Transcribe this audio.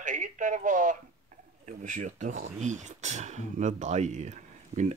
Skit eller vad? Jag försökte skit med dig, min.